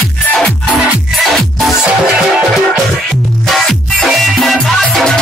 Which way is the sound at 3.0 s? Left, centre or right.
Centre.